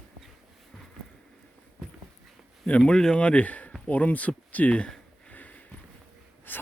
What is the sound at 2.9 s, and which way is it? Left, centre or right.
Speech, centre.